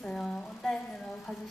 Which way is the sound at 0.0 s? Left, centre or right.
Centre.